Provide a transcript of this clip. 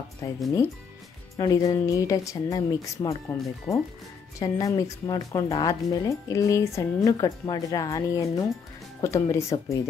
ಹಾಕ್ತಾಯಿದ್ದೀನಿ. ನೋಡಿ, ಇದನ್ನು ನೀಟಾಗಿ ಚೆನ್ನಾಗಿ ಮಿಕ್ಸ್ ಮಾಡ್ಕೊಬೇಕು. ಚೆನ್ನಾಗಿ ಮಿಕ್ಸ್ ಮಾಡ್ಕೊಂಡು ಆದಮೇಲೆ ಇಲ್ಲಿ ಸಣ್ಣ ಕಟ್ ಮಾಡಿರೋ ಆನಿಯನ್ನು, ಕೊತ್ತಂಬರಿ ಸೊಪ್ಪು ಇದೆ.